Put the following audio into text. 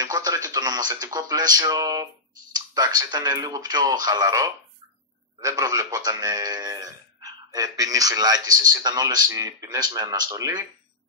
Γενικότερα και το νομοθετικό πλαίσιο, εντάξει, ήταν λίγο πιο χαλαρό. Δεν προβλεπόταν ποινή φυλάκισης, ήταν όλες οι ποινές με αναστολή.